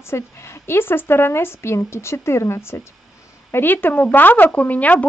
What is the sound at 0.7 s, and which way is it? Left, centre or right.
Speech, left.